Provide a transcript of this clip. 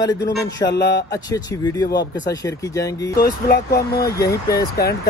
वाले दिनों में इंशाल्लाह अच्छी अच्छी वीडियो वो आपके साथ शेयर की जाएंगी। तो इस ब्लॉग को हम यहीं पे इसका एंड।